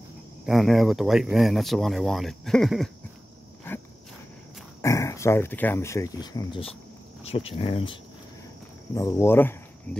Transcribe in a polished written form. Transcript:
Down there with the white van, that's the one I wanted. Sorry if the camera's shaky. I'm just switching hands. Another water.